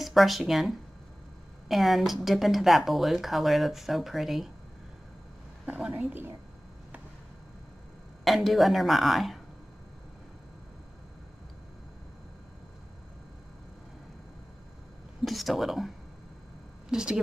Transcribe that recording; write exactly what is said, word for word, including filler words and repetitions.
This brush again and dip into that blue color that's so pretty. That one right there. And do under my eye. Just a little. Just to give